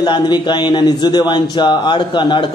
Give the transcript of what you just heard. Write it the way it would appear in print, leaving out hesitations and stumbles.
ल्हानविकायेन आनी जुदेवांच्या आडका नाडका.